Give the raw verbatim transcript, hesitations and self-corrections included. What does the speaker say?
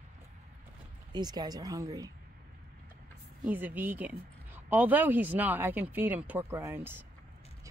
These guys are hungry. He's a vegan. Although he's not, I can feed him pork rinds.